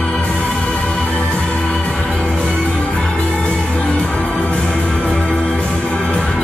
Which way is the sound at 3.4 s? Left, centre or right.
Centre.